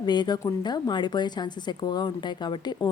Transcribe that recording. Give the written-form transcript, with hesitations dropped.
వేగకుండా మాడిపోయే chances ఎక్కువగా ఉంటాయి కాబట్టి.